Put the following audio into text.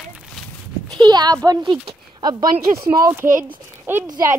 Yeah, a bunch of small kids. It's that.